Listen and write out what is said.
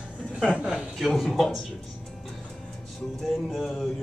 Killing monsters. So then.